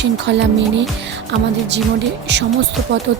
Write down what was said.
শৃঙ্খলা মেনে আমাদের জীবনে সমস্ত পথ।